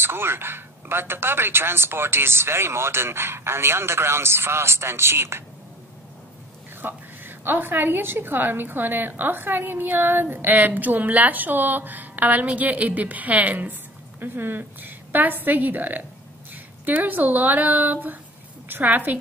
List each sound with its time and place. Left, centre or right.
0.0 s speech: right
6.8 s a woman's voice: right